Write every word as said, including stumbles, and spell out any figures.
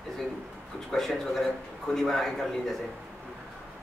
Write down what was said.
जैसे कुछ क्वेश्चंस वगैरह खुद ही बना के कर लिए जैसे।